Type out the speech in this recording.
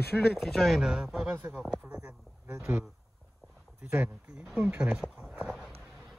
실내 디자인은 빨간색하고 black and red 디자인은 꽤 이쁜 편에 속합니다.